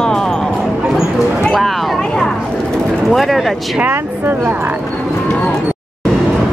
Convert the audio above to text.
Wow. What are the chances of that?